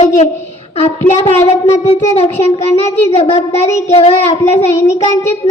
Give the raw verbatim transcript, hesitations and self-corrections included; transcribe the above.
पाहिजे. आपल्या भारत मातेचे रक्षण करण्याची जबाबदारी केवळ आपल्या सैनिकांचीच.